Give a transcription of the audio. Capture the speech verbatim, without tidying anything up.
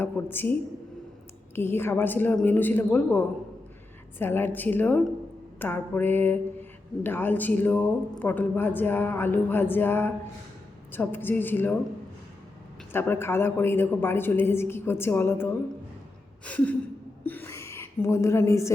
করছি। কী কী খাবার ছিল, মেনু ছিল বলবো? স্যালাড ছিল, তারপরে ডাল ছিল, পটল ভাজা, আলু ভাজা, সব কিছুই ছিল। তারপরে খাওয়া দাওয়া করে এই দেখো বাড়ি চলে এসেছি। কী করছে বলো তো বন্ধুরা? নিশ্চয়ই।